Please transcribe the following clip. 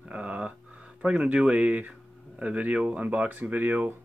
Probably going to do a video, unboxing video.